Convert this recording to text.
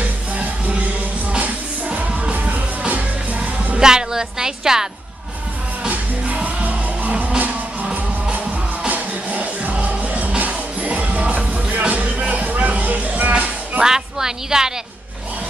You got it, Lewis. Nice job. We got 3 minutes to rest this match. Last one. You got it.